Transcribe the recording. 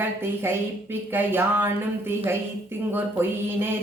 திகைப்பிக்க யானும் திகைத்திங்கொர் பொய்யினை.